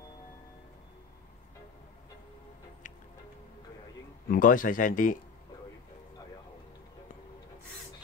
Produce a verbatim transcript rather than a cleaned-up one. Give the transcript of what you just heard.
唔該細聲啲。